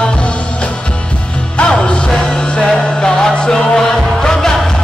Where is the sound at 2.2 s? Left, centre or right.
Left; by 4.6 s centre.